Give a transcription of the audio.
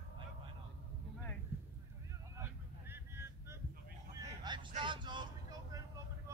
Blijven staan zo.